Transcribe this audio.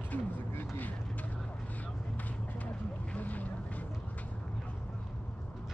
It was a good year.